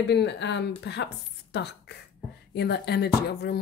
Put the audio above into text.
They've been perhaps stuck in the energy of